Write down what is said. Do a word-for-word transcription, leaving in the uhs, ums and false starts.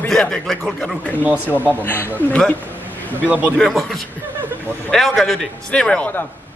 Dede, gle kolika ruka. Nosila baba moja, brate. Gle. Bila body Ne može. Evo ga, ljudi, snimaj ovo. Da.